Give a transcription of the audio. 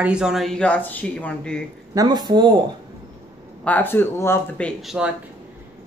On it, you got shit you want to do. Number 4, I absolutely love the beach. Like,